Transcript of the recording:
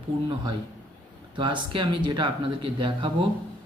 পূর্ণ হয়। তো আজকে আমি যেটা আপনাদেরকে দেখাবো,